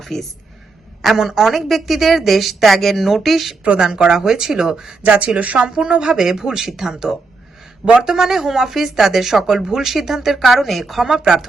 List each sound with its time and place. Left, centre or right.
0.0 s speech: centre
1.0 s a woman's voice: centre
3.8 s speech: centre
5.0 s speech: right
5.6 s speech: right; by 11.1 s centre
11.1 s speech: centre